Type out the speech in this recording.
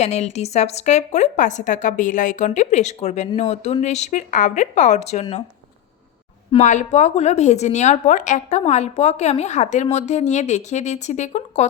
চ্যানেলটি সাবস্ক্রাইব করে পাশে থাকা বেল আইকনটি প্রেস করবেন নতুন রেসিপির আপডেট পাওয়ার জন্য। মালপোয়াগুলো ভেজে নেওয়ার পর একটা মালপোয়াকে আমি হাতের মধ্যে নিয়ে দেখিয়ে দিচ্ছি। দেখুন কত